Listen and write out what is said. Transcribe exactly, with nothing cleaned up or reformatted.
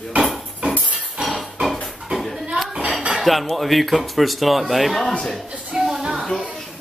Dan, what have you cooked for us tonight, babe? There's two more naans.